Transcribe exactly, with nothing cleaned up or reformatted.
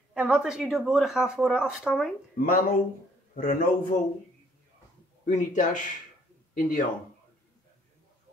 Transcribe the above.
En wat is Udo Borenga voor afstamming? Mano, Renovo, Unitas, Indiaan.